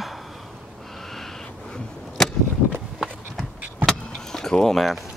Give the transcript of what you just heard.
Cool, man.